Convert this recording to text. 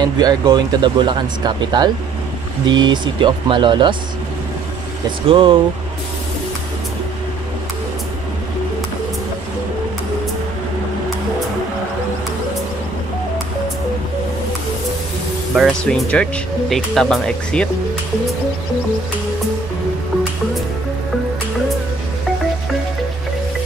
And we are going to the Bulacan's capital, the city of Malolos. Let's go! Barasoain Church, take Tabang exit.